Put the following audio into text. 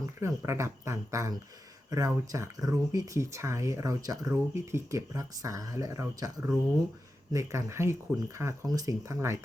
เครื่องประดับต่างๆ เราจะรู้วิธีใช้ เราจะรู้วิธีเก็บรักษา และเราจะรู้ในการให้คุณค่าของสิ่งทั้งหลาย